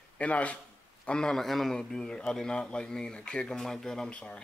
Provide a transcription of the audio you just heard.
And I'm not an animal abuser. I did not like mean to kick him like that. I'm sorry.